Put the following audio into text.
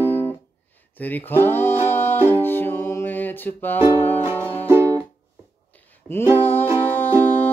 तेरी ख्वाहिशों में छुपा ना।